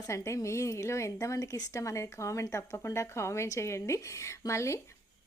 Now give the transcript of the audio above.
అంటే మీలో ఎంతమందికి ఇష్టం అనేది కామెంట్ తప్పకుండా కామెంట్ చేయండి. మళ్ళీ.